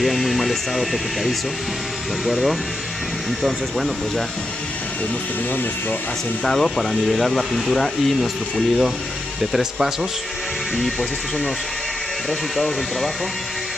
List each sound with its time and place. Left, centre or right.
0.0 s speech: centre
6.4 s speech: centre
10.8 s speech: centre